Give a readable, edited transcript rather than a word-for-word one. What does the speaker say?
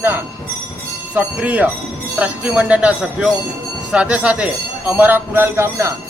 સક્રિય ટ્રસ્ટી મંડળના સભ્યો, સાથે સાથે અમારા કુડાલ ગામના.